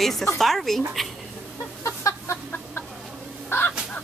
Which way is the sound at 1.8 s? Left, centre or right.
Left.